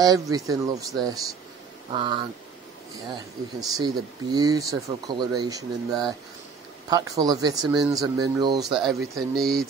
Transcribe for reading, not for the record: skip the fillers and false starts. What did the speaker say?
Everything loves this, and yeah, you can see the beautiful coloration in there, packed full of vitamins and minerals that everything needs.